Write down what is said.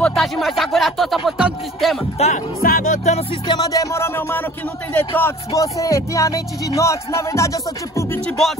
Sabotagem, mas agora tô sabotando o sistema. Tá sabotando o sistema, demorou, meu mano, que não tem detox. Você tem a mente de Nox, na verdade eu sou tipo beatbox.